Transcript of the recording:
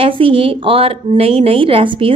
ऐसी ही और नई नई रेसिपीज।